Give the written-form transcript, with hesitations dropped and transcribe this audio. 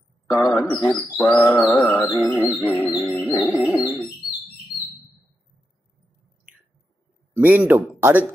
காண்கிற்பாரே. மீண்டும் அடுத்த.